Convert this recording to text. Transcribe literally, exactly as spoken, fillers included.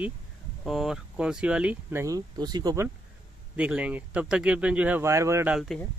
और कौन सी वाली नहीं, तो उसी को अपन देख लेंगे। तब तक के अपन जो है वायर वगैरह डालते हैं।